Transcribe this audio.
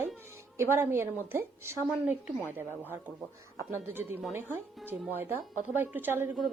এবার আমি এর মধ্যে সামান্য একটু ময়দা ব্যবহার করব। আপনাদের যদি মনে হয় যে ময়দা অথবা একটু চালের গুঁড়ো।